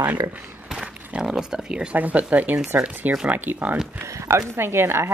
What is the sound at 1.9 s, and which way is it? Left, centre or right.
Speech, right.